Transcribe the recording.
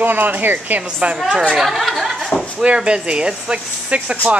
Going on here at Candles by Victoria. We are busy. It's like 6 o'clock.